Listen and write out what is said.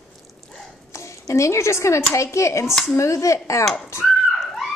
And then you're just going to take it and smooth it out.